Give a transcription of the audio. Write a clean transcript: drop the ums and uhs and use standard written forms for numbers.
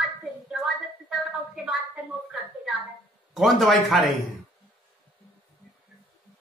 से दवा जब से चल रहा उसके बाद से नोट करते जा रहे हैं। कौन दवाई खा रही हैं?